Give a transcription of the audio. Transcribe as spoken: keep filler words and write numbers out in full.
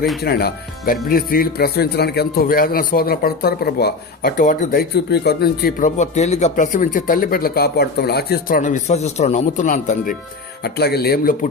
ఆయన గర్భిణీ స్త్రీలు ప్రసవించడానికి ఎంతో వేదన శోధన పడతారు ప్రభు. అటువంటి దయచూపి కరుణించి ప్రభు, తేలిగ్గా ప్రసవించి తల్లి బిడ్డలు కాపాడుతామని ఆశిస్తున్నాను, విశ్వసిస్తున్నాను, నమ్ముతున్నాను తండ్రి. అట్లాగే లేములో.